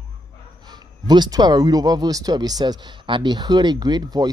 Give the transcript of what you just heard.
Verse 12, I read over verse 12, it says, and they heard a great voice.